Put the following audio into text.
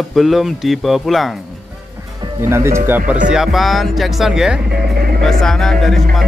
Belum dibawa pulang. Ini nanti juga persiapan cek sound ya. Pesanan dari Sumatera.